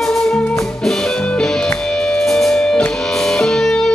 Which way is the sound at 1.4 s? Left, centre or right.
Centre.